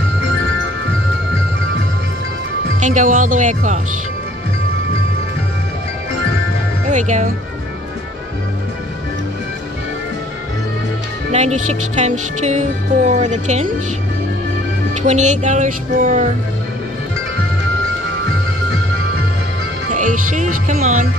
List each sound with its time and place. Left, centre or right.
2.8 s speech: right
6.9 s speech: right
11.3 s music: right
15.0 s speech: right
19.9 s music: right